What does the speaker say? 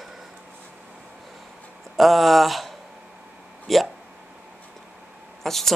Yeah. That's what's up.